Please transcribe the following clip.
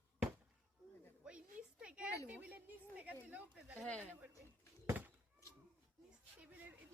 ওই নিচ থেকে, টেবিলের নিচ থেকে দিলে উপরে। হ্যাঁ। নিচ টেবিলের।